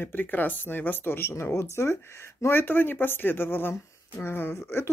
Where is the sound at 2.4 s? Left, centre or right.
Left.